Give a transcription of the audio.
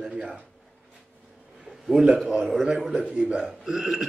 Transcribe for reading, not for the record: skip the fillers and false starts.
لميعة؟ يقول لك العلماء يقول لك إيه بقى؟